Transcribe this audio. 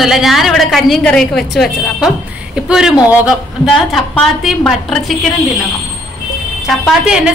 അല്ല, ഞാനിവിടെ കഞ്ഞിയും കറിയൊക്കെ വെച്ചത്. അപ്പം ഇപ്പൊ ഒരു മോഹം എന്താ, ചപ്പാത്തിയും ബട്ടർ ചിക്കനും തിന്നണം. ചപ്പാത്തി എന്നെ.